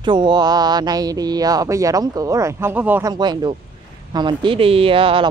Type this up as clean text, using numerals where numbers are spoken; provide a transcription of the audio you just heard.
Chùa này thì bây giờ đóng cửa rồi, không có vô tham quan được. Mà mình chỉ đi lòng.